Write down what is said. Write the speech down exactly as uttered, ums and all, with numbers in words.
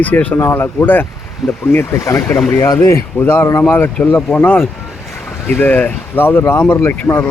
ஆதிசேஷனால் கூட இந்த புண்ணியத்தை கணக்கிட முடியாது. உதாரணமாக சொல்ல போனால் இது அதாவது ராமர் லக்ஷ்மணர்.